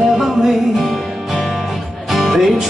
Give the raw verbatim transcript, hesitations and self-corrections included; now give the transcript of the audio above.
Heavenly. They